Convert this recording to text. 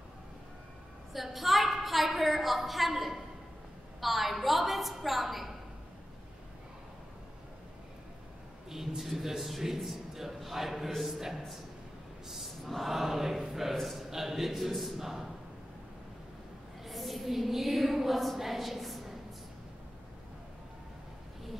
The Pied Piper of Hamelin by Robert Browning. Into the streets the piper stepped, smiling first a little smile, as if he knew what magic meant. He